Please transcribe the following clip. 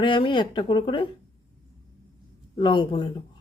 আমি একটা করে করে লং বুনে নেব।